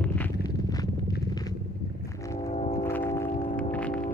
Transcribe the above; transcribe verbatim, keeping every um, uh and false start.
(no speech)